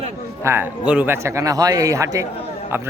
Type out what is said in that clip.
হ্যাঁ, গরু বেচাকেনা হয় এই হাটে। আপনার।